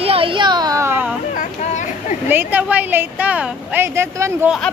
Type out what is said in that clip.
Yeah. Later, why later? Hey, that one go up.